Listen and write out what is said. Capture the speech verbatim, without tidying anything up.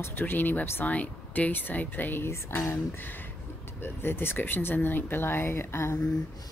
Hospital Genie website, do so please. Um, the description's in the link below. Um,